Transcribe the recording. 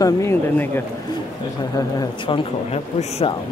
算命的那个窗口还不少。